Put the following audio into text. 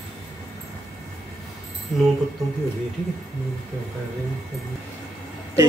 9 पत्तों की हो गई, ठीक है। 9 पत्तों का।